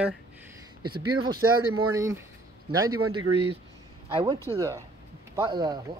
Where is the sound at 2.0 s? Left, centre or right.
Centre.